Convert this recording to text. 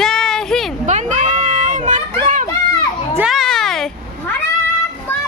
Jai Hind. Vande Mataram. Joy.